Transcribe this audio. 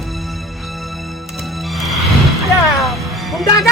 અલ્યા, ગુંડા.